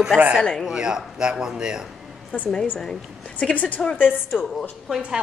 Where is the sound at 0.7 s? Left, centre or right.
Centre.